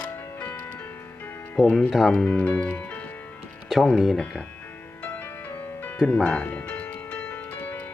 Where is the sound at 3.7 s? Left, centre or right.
Centre.